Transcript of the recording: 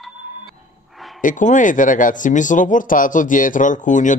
E come vedete ragazzi, mi sono portato dietro alcuni.